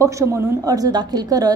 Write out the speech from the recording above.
अपक्ष म्हणून अर्ज दाखल करत.